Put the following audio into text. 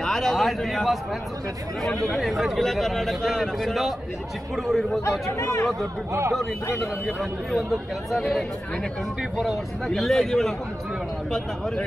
D boss fans ಪ್ರತಿಯೊಂದು ನಿಂತ್ಕೊಂಡು, ಚಿಕ್ಕ ಹುಡುಗರು ಇರ್ಬೋದು, ನಾವು ಚಿಕ್ಕ ಹುಡುಗರು, ದೊಡ್ಡ ದೊಡ್ಡವ್ರು ನಿಂತ್ಕೊಂಡು ನಮಗೆ ಪ್ರತಿಯೊಂದು ಕೆಲಸ ನಿನ್ನೆ 24 ಅವರ್ಸ್ ಇಲ್ಲೇ ಇದೀವಿ. ಮುಗಿಸಿದೀವಿ.